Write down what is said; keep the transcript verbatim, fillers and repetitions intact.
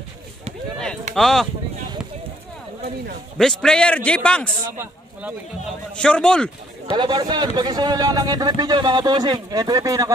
Oh. Best player, J-Pangs. Sure ball. Calabarzon, pag-isulo lang ng entry fee nyo mga bossing. Entry fee ng